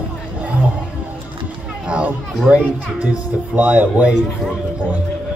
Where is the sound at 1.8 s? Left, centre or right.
Centre.